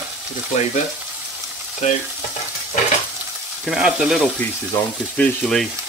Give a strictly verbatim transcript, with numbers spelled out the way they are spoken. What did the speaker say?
For the flavour. So I'm going to add the little pieces on because visually